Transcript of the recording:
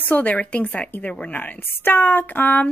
So there were things that either were not in stock.